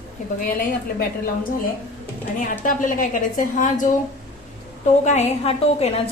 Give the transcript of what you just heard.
हे बघा, यालाही आपलं बॅटर लावून झाले. आणि आता आपल्याला काय करायचं आहे, हा जो टोक आहे, हा टोक आहे ना.